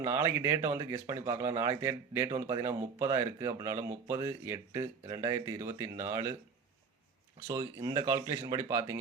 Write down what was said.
நாளைக்கு டேட்டை வந்து கெஸ் பண்ணி பார்க்கலாம். நாளைக்கு டேட் வந்து பார்த்தீங்கன்னா 30ஆக இருக்குது அப்படின்னாலும் 30/8/2024. ஸோ இந்த கால்குலேஷன் படி பார்த்தீங்க.